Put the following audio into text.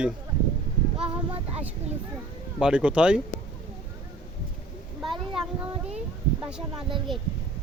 মোহাম্মদ আশিকুল ইসলাম। বাড়ি কোথায়? বাড়ি রাঙ্গামাটি, বাসা মাদার গেট।